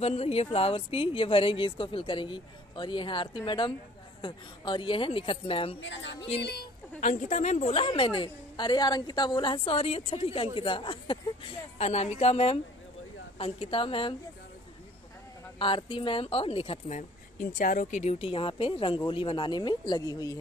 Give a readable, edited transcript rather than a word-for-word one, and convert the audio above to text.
बन रही है फ्लावर्स की, ये भरेंगी, इसको फिल करेंगी। और ये है आरती मैडम और ये है निखत मैम। इन अंकिता मैम बोला है मैंने, अरे यार अंकिता बोला है, सॉरी। अच्छा ठीक है Ankita, Anamika ma'am, Ankita ma'am, Aarti ma'am और निखत मैम, इन चारों की ड्यूटी यहाँ पे रंगोली बनाने में लगी हुई है।